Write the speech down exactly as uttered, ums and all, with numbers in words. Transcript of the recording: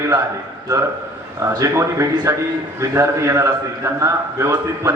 आहे. तर अ, जे कोणी भेटीसाठी विद्यार्थी येणार असतील त्यांना व्यवस्थितपणे.